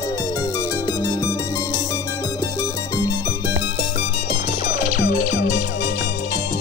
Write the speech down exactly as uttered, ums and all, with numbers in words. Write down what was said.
(no speech)